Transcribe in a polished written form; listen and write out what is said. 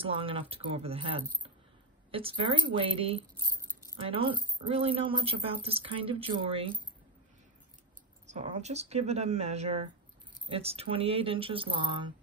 Long enough to go over the head. It's very weighty. I don't really know much about this kind of jewelry, so I'll just give it a measure. It's 28 inches long.